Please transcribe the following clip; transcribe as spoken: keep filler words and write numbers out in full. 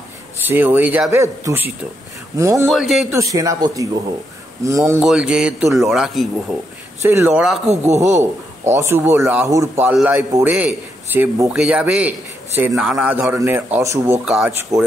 সে হয়ে যাবে দূষিত। মঙ্গল যেহেতু সেনাপতি গ্রহ, মঙ্গল যেহেতু লড়াকি গ্রহ, সেই লড়াকু গ্রহ অশুভ রাহুর পাল্লায় পড়ে সে বকে যাবে, সে নানা ধরনের অশুভ কাজ করে।